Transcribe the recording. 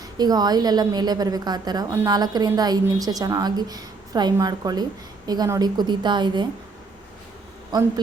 ಈಗ ಆಯಿಲೆಲ್ಲ ಮೇಲೆ ಬರಬೇಕು, ಆ ಥರ ಒಂದು 4ರಿಂದ 5 ನಿಮಿಷ ಚೆನ್ನಾಗಿ ಫ್ರೈ ಮಾಡ್ಕೊಳ್ಳಿ. ಈಗ ನೋಡಿ, ಕುದೀತಾ ಇದೆ. ಒಂದು.